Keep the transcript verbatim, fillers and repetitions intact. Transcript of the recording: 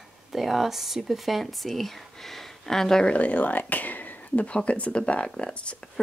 They are super fancy and I really like the pockets at the back. That's